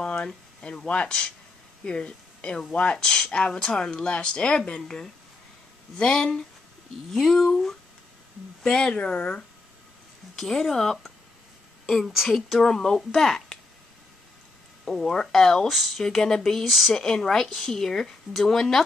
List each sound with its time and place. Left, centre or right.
0.0 s speech: centre
7.1 s speech: centre; by 9.4 s left
10.3 s speech: centre
14.9 s speech: centre
15.6 s speech: centre